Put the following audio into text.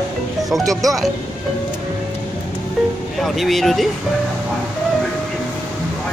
ส่งจบด้วย เอาทีวีดูดิ